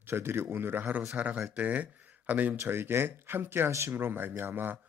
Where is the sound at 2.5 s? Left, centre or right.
Right.